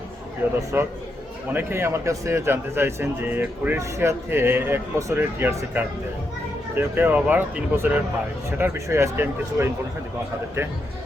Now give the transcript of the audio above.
প্রিয় দর্শক, অনেকেই আমার কাছে জানতে চাইছেন যে ক্রোয়েশিয়াতে 1 বছরের টিআরসি কার্ড দেয়, কেউ কেউ আবার 3 বছরের পায়। সেটার বিষয়ে আজকে আমি কিছু ইনফরমেশন দিব আপনাদেরকে।